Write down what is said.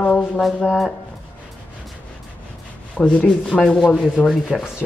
Like that, because it is, my wall is already textured.